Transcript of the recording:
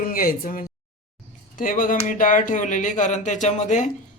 घ्यायचं. म्हणजे ते बघा, मी डाळ ठेवलेली, कारण त्याच्यामध्ये.